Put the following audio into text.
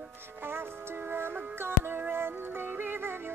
After I'm a goner, and maybe then you'll.